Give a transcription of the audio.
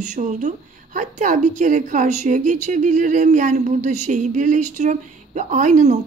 Oldum. Hatta bir kere karşıya geçebilirim. Yani burada şeyi birleştiriyorum ve aynı nokta.